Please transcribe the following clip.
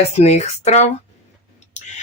М'ясних страв.